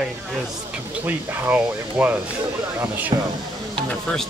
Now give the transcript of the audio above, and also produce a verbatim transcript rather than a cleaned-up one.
Is complete how it was on the show. In the first